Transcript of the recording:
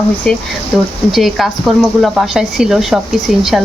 হয়েছে। তো যে কাজকর্মগুলো বাসায় ছিল সব কিছু ইনশাল্লাহ।